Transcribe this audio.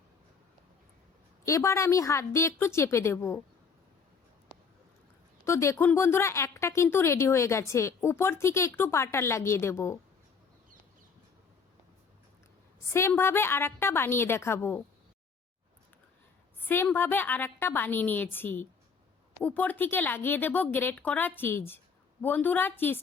এবার আমি হাত দিয়ে একটু চেপে দেব। তো দেখুন বন্ধুরা, একটা কিন্তু রেডি হয়ে গেছে। উপর থেকে একটু বাটার লাগিয়ে দেব। সেমভাবে আর একটা বানিয়ে দেখাবো। সেমভাবে আর একটা বানিয়ে নিয়েছি। উপর থেকে লাগিয়ে দেব গ্রেট করা চিজ। বন্ধুরা, চিজ।